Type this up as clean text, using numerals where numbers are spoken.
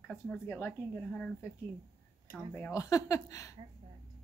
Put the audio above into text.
Customers get lucky and get 115 pound bale. Perfect.